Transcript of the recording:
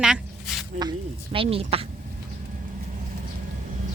นะ ไม่มี ไม่มีปะ